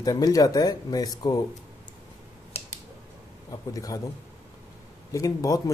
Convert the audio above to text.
मिल जाता है। मैं इसको आपको दिखा दूं, लेकिन बहुत।